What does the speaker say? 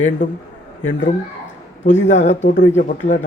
வேண்டும் என்றும், புதிதாக தோற்றுவிக்கப்பட்டுள்ள.